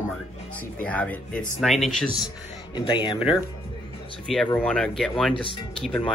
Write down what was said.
Walmart, see if they have it. It's 9 inches in diameter. So if you ever want to get one, just keep in mind.